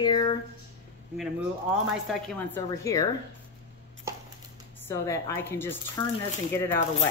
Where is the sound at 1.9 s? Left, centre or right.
Centre.